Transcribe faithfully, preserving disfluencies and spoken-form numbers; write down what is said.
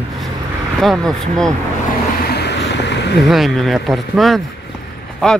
Tamo smo iznajmili apartman, a